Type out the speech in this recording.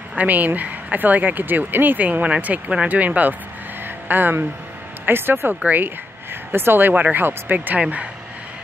I mean, I feel like I could do anything when I'm doing both. I still feel great. The Sole water helps big time.